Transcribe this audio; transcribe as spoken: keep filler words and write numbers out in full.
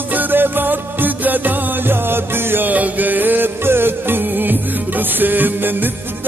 गुजरे वक्त जदा याद आ गए ते तू रुसे में नित।